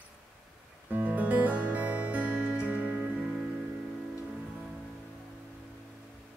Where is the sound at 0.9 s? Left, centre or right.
Right.